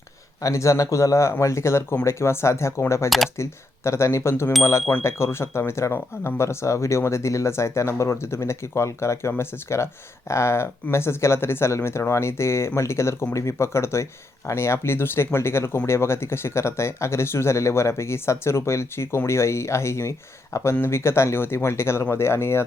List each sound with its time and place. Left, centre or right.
0.4 s speech: left